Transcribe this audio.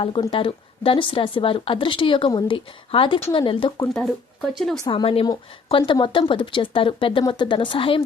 పాల్గొంటారు. ధనుసు రాశి వారు అదృష్టయోగం ఉంది. ఆర్థికంగా నిలదొక్కుంటారు. ఖర్చులు సామాన్యము. కొంత మొత్తం పొదుపు చేస్తారు. పెద్ద మొత్తం ధన సహాయం.